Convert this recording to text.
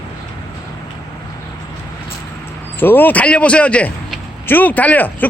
쭉 달려보세요, 이제. 쭉 달려요. 쭉.